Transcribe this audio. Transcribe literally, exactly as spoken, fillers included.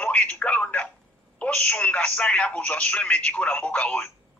Idi Kalonda, bosunga Sami ya kozwa soin médicaux na mboka oyo.